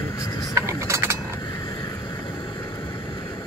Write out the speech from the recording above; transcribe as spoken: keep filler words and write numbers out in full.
It's the stomach.